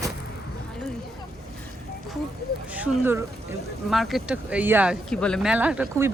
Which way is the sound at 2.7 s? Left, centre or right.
Centre.